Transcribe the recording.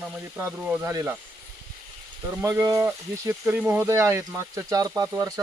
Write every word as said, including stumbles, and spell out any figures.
मध्ये प्रादुर्भाव झालेला. तर मग अ, हे शेतकरी महोदय आहेत, मागच्या चार पाच वर्षा.